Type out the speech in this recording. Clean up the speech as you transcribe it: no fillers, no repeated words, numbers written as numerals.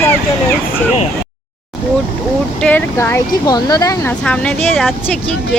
চলে এসছে। উটের গায়ে কি গন্ধ দেখ না, সামনে দিয়ে যাচ্ছে কি।